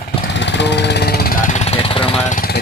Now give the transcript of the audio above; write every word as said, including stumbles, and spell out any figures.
મિત્રો, નાનું ટ્રેક્ટરમાં.